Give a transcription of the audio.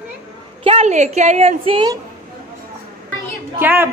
क्या लेके आई अंशी? क्या?